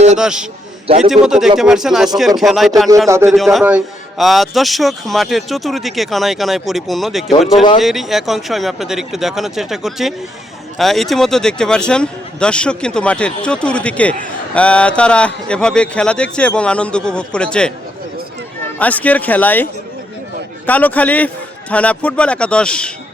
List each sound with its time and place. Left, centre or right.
0.2 s a man's voice: centre
0.9 s a man's voice: right
1.1 s a man's voice: centre
3.1 s a man's voice: centre
3.3 s a man's voice: centre
18.8 s speech: centre
20.7 s a man's voice: centre